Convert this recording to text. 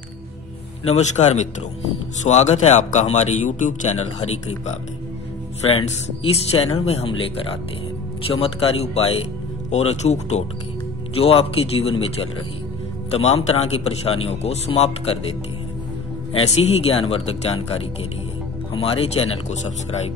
नमस्कार मित्रों, स्वागत है आपका हमारे YouTube channel Hari कृपा में। फ्रेंड्स, इस चैनल में हम लेकर आते हैं चमत्कारी उपाय और अचूक टोटके जो आपके जीवन में चल रही तमाम तरह की परेशानियों को समाप्त कर देते हैं। ऐसी ही ज्ञानवर्धक जानकारी के लिए हमारे चैनल को सब्सक्राइब।